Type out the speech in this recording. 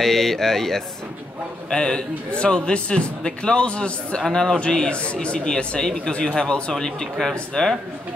AES? So this is the closest analogy is ECDSA, because you have also elliptic curves there.